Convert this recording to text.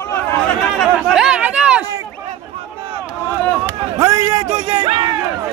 Ey, Adash!